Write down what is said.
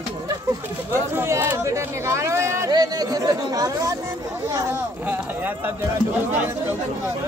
यार सब जगह।